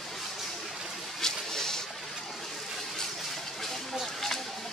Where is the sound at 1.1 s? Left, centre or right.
Centre.